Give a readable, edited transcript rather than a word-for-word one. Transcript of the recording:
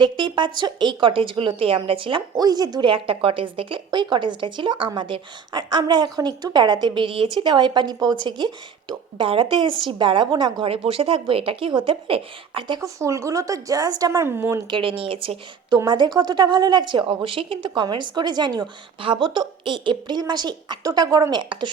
দেখতেই পাচ্ছ এই কটেজগুলোতে আমরা ছিলাম। ওই যে দূরে একটা কটেজ দেখলে, ওই কটেজটা ছিল আমাদের। আর আমরা এখন একটু বেড়াতে বেরিয়েছি দেওয়াইপানি পৌঁছে গিয়ে। তো বেড়াতে এসেছি, বেড়াবো না ঘরে বসে থাকবো, এটা কি হতে পারে? আর দেখো ফুলগুলো তো জাস্ট আমার মন কেড়ে নিয়েছে। তোমাদের কতটা ভালো লাগছে অবশ্যই কিন্তু কমেন্টস করে জানিও। ভাবো তো এই এপ্রিল মাসে এতটা গরমে এত।